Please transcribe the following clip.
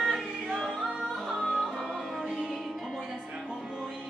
いように。思い出す。思い。